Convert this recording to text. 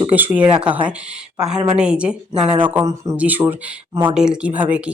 শুয়ে রাখা হয়। পাহাড় মানে এই যে নানা রকম যিশুর মডেল কিভাবে কি।